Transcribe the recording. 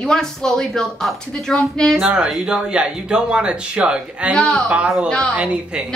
You want to slowly build up to the drunkenness. No, no, you don't. Yeah, you don't want to chug any bottle of anything.